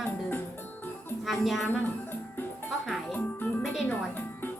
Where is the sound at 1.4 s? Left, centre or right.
Centre.